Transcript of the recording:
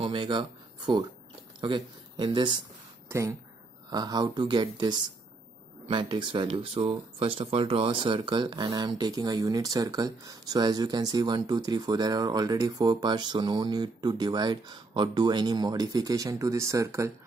Omega 4. Okay, in this thing, how to get this matrix value? So first of all, draw a circle, and I am taking a unit circle. So as you can see, 1 2 3 4, there are already 4 parts, so no need to divide or do any modification to this circle.